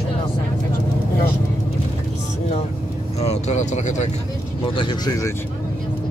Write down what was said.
No. No, teraz trochę tak można się przyjrzeć.